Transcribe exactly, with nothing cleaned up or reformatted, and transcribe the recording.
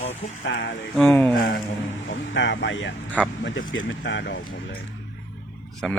ทุกตาเลย อ๋อ ตาของของตาใบอ่ะ ครับ มันจะเปลี่ยนเป็นตาดอกหมดเลย สำหรับ